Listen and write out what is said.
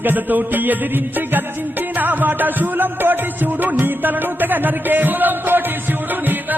గదతోటి ఎదిరించి గర్జించి నా మాట శూలంతోటి శివుడు నీ తలను తెగ నరికే. శూలంతోటి శివుడు నీ.